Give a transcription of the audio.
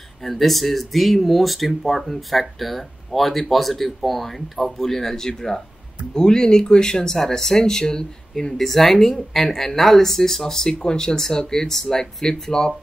And this is the most important factor or the positive point of Boolean algebra. Boolean equations are essential in designing and analysis of sequential circuits like flip-flop,